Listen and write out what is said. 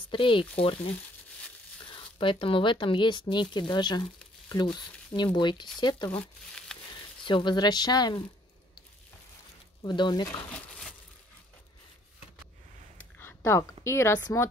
Быстрее корни. Поэтому в этом есть некий даже плюс. Не бойтесь этого. Все, возвращаем в домик. Так, и рассмотрим.